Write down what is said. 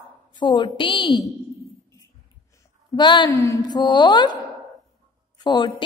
14. 1 4 14.